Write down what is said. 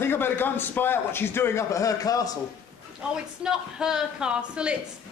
Think I better go and spy out what she's doing up at her castle. Oh, it's not her castle, it's